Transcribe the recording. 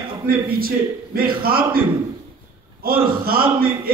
अपने पीछे, मैं ख्वाब में हूँ और ख्वाब में।